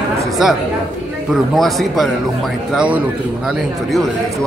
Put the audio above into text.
Procesar, pero no así para los magistrados de los tribunales inferiores. Eso